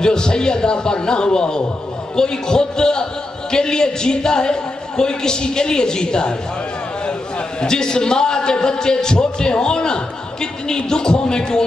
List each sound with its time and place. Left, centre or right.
0.0 s a man's voice: left
7.6 s a man's voice: left